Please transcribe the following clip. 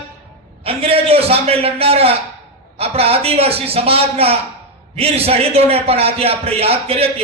અંગ્રેજો સામે લડનારા આપણા આદિવાસી સમાજના વીર શહીદોને પણ આજે આપણે યાદ કરીએ.